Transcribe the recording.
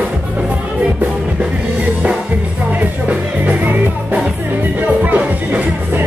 Didn't get poppin' and start the show. Woman sitting in your row, she.